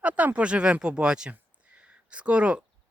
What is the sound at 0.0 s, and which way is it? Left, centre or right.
Speech, right.